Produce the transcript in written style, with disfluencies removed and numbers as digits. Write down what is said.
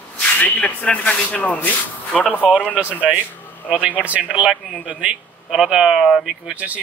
Vehicle excellent కండిషన్లో ఉంది. Total power Windows ఉంటాయి. తర్వాత ఇంకోటి సెంట్రల్ లాకింగ్ ఉంటుంది. తర్వాత మీకు వచ్చేసి.